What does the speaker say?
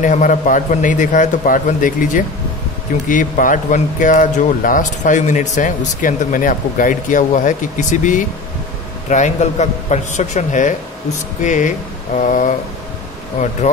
हमारा पार्ट 1 नहीं देखा है तो पार्ट 1 देख लीजिए, क्योंकि पार्ट 1 का जो लास्ट 5 मिनट्स हैं उसके अंदर मैंने आपको गाइड किया हुआ है कि किसी भी ट्रायंगल का कंस्ट्रक्शन है उसके ड्रॉ।